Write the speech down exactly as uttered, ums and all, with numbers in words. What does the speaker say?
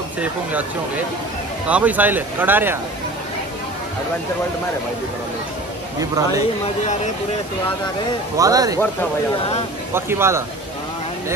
Safe होंगे, अच्छे होंगे। हाँ भाई साहिल, कड़ा रहा एडवेंचर वर्ल्ड में रे भाई, बिबरा लेक। बिबरा लेक मजे आ रहे पूरे, स्वाद आ रहे, स्वाद आ रहे, वर्थ है भाई, पक्की बात है।